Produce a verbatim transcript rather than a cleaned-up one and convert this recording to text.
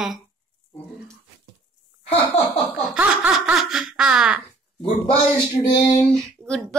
Goodbye student. Good.